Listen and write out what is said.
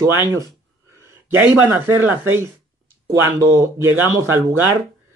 Años. Ya iban a ser las 6 cuando llegamos al lugar.